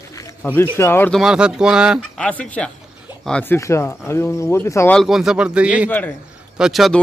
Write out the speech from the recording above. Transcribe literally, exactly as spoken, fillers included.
हबीब शाह। और तुम्हारे साथ कौन है? आसिफ शाह। आसिफ शाह। अभी वो भी सवाल कौन सा पढ़ते हैं? पढ़ रहे। तो अच्छा।